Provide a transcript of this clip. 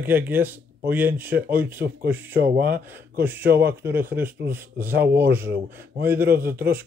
Jak jest pojęcie ojców Kościoła, Kościoła, który Chrystus założył. Moi drodzy, troszkę